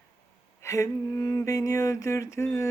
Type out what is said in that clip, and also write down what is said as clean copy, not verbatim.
Hem beni öldürdün.